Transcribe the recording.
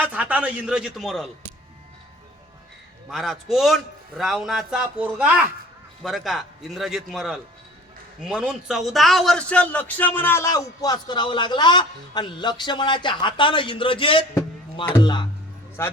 हातानं इंद्रजित मरल. महाराज, कोण? रावणाचा पोरगा बर का, इंद्रजित मरल. म्हणून 14 वर्ष लक्ष्मणाला उपवास करावा लागला आणि लक्ष्मणाच्या हातानं इंद्रजित मारला.